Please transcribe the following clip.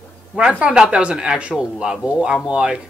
When I found out that was an actual level, I'm like,